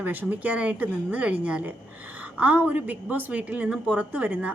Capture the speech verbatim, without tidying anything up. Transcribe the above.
വിഷമിക്കാനായിട്ട് നിന്ന് കഴിഞ്ഞാൽ ആ ഒരു ബിഗ് ബോസ് വീട്ടിൽ നിന്നും പുറത്തു വരുന്ന.